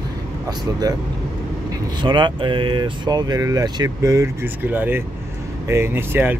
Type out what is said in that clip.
Asılıdır. Sonra sual verirlər ki, böyür güzgüləri neçə əldir?